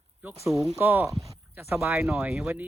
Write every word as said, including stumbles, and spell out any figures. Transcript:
ยกสูงก็จะสบายหน่อยวันนี้